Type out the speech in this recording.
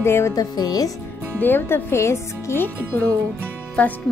దేవత ఫేస్కి ఇప్పుడు ఫస్ట్.